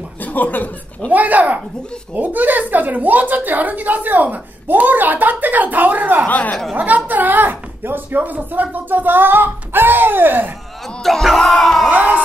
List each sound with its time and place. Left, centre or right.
0.2 s speech: left
1.1 s a woman's voice: right
6.2 s speech: left
7.1 s a woman's voice: right
11.0 s music: centre
11.9 s a woman's voice: right